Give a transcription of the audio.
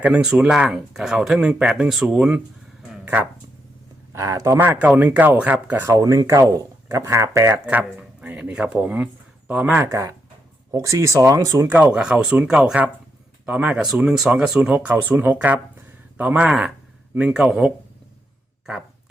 กับ10ล่างกับเขาทั้ง1810ครับ ต่อมา919ครับกับเขา19กับ58ครับนี่ครับผมต่อมากับ64209กับเขา09ครับต่อมากับ012กับ06เขา06ครับต่อมา196ครับ